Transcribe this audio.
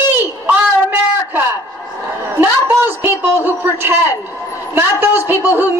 We are America. Not those people who pretend. Not those people who